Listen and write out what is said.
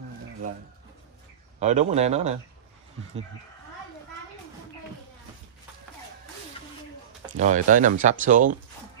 Rồi đúng rồi nè, nó nè. Rồi tới nằm sấp xuống.